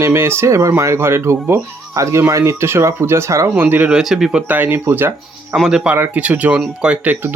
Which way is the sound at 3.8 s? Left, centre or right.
Centre.